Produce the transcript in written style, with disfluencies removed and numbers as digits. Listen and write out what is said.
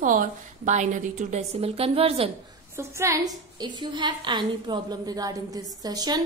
For binary to decimal conversion. So friends, if you have any problem regarding this session,